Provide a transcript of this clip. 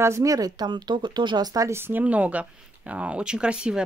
Размеры там тоже остались немного. Очень красивое.